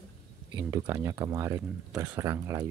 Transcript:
Indukannya kemarin terserang layu.